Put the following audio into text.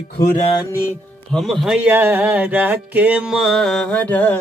खुरानी हम हयारा के मारा।